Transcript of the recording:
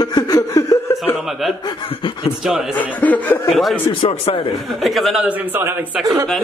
Someone on my bed? It's Jonah, isn't it? Why do you seem so excited? Because I know there's going to be someone having sex on the bed.